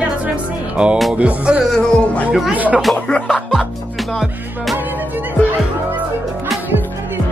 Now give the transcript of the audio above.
Yeah, that's what I'm saying. Oh, this is. Oh my God. So rough. Do not do that. I didn't do this. I promise you. I used one of these.